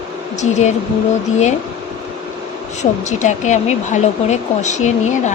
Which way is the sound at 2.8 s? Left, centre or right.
Left.